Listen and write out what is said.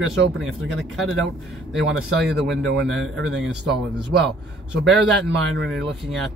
Opening. If they're going to cut it out, they want to sell you the window and everything, install it as well. So bear that in mind when you're looking at